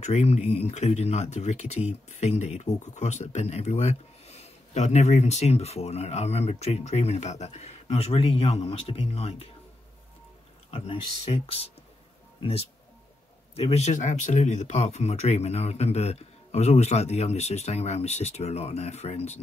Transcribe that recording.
Dream, including like the rickety thing that you'd walk across that bent everywhere, that I'd never even seen before. And I remember dreaming about that. And I was really young. I must have been like, I don't know, 6. And it was just absolutely the park from my dream. And I remember I was always like the youngest, so staying around my sister a lot and her friends.